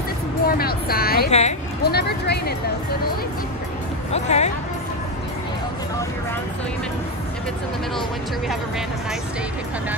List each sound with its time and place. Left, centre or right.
0.5 s speech: left
4.1 s speech: left